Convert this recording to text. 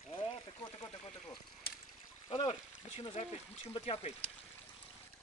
Tako, tako, tako, tako. Pa dobro, majčkeno nazaj pojdi, majčkeno bolj tja pojdi.